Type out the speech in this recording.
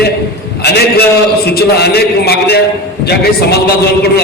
अनेक सूचना, अनेक मागण्या ज्या काही समाज बांधवांकडून.